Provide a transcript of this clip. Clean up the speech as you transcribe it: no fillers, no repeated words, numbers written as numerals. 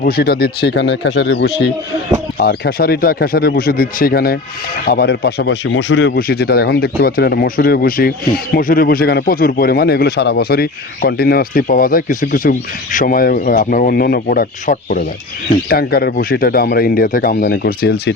ভুসিটা দিচ্ছি এখানে, খেসারির ভুসি, আর খেসারির ভুসি দিচ্ছি এখানে। আবার এর পাশাপাশি মসুরের ভুসি, যেটা এখন দেখতে পাচ্ছেন এটা মসুরের ভুসি। মসুরের ভুসি এখানে প্রচুর পরিমাণে, এগুলো সারা বছরই কন্টিনিউয়াসলি পাওয়া যায়। কিছু কিছু সময় আপনার অন্য অন্য প্রোডাক্ট শর্ট পড়ে যায়। অ্যাঙ্কারের ভুসিটা এটা আমরা ইন্ডিয়া থেকে আমদানি করছি, এলসি।